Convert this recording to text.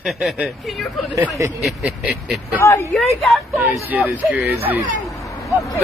Can you record this? Thank you. Oh, you get That shit is crazy.